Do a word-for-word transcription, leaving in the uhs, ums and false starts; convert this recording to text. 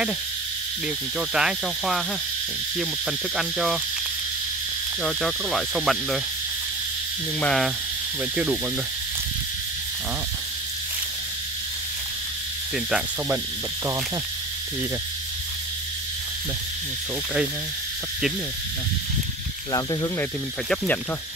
Đây, điều cũng cho trái cho hoa ha, cũng chia một phần thức ăn cho cho cho các loại sâu bệnh rồi, nhưng mà vẫn chưa đủ mọi người. Đó, tình trạng sâu bệnh vẫn còn ha. Thì đây, một số cây nó sắp chín rồi. Làm theo hướng này thì mình phải chấp nhận thôi.